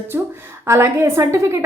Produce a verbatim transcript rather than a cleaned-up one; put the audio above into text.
అలాగే సర్టిఫికేట్.